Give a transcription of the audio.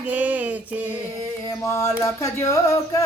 છે. એમાં લખજો.